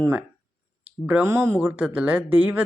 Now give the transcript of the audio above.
உண்மை. பிரம்ம முகூர்த்தத்தில் தெய்வ.